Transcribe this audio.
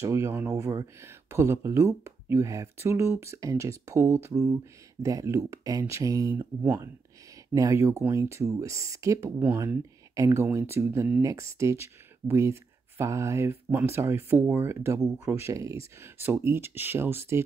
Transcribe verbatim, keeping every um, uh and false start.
So yarn over, pull up a loop. You have two loops and just pull through that loop and chain one. Now you're going to skip one and go into the next stitch with five, well, I'm sorry, four double crochets. So each shell stitch.